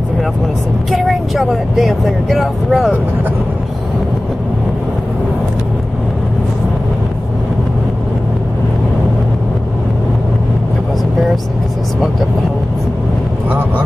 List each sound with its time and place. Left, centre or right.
0.9 s speech: centre
13.5 s speech: right